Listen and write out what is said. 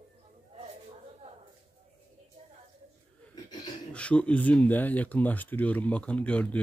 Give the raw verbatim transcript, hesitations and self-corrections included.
Şu üzüm de yakınlaştırıyorum. Bakın gördüğünüz.